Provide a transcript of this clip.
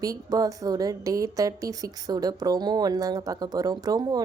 Big பாஸோட டே 36ஓட promo 1 தாங்க பார்க்க போகிறோம். ப்ரோமோ.